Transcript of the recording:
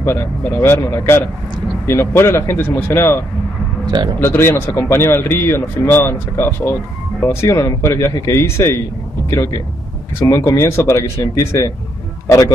Para vernos la cara. Y en los pueblos la gente se emocionaba. Claro. El otro día nos acompañaba al río, nos filmaba, nos sacaba fotos. Ha sido uno de los mejores viajes que hice y creo que es un buen comienzo para que se empiece a recorrer.